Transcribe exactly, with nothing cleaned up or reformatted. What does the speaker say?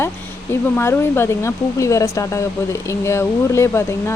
இப்போ மறுபடியும் பார்த்திங்கன்னா பூக்குழி வேறு ஸ்டார்ட் ஆக போகுது. எங்கள் ஊர்லேயே பார்த்திங்கன்னா.